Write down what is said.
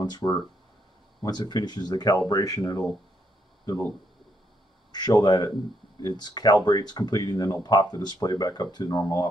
Once it finishes the calibration, it'll show that its calibrate's completing, then it'll pop the display back up to normal.